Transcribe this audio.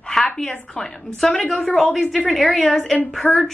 Happy as clams. So I'm gonna go through all these different areas and purge